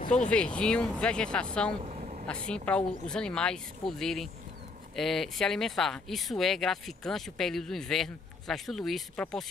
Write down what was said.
Todo verdinho, vegetação, assim, para os animais poderem se alimentar. Isso é gratificante, o período do inverno traz tudo isso e proporciona.